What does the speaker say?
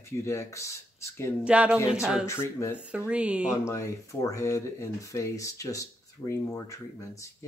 Efudex skin Dad only cancer has treatment 3 on my forehead and face. Just 3 more treatments.